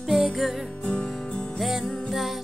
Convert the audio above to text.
Bigger than that.